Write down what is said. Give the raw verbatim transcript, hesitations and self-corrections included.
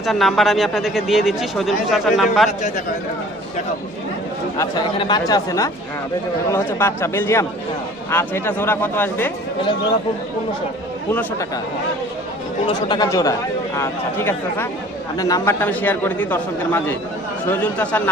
চাচার নাম্বার আমি আপনাদেরকে দিয়ে দিচ্ছি, শহীদুল চাচার নাম্বার। আচ্ছা, এখানে বাচ্চা আছে না? এগুলো হচ্ছে বাচ্চা বেলজিয়াম। আচ্ছা, এটা জোড়া কত আসবে? পনেরোশো। পনেরোশো টাকা, পনেরোশো টাকা জোড়া। আচ্ছা ঠিক আছে চাচা, আপনার নাম্বারটা আমি শেয়ার করে দিই দর্শকদের মাঝে। শহীদুল চাচার।